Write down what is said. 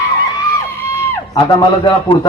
आता मला त्याला पुढचा.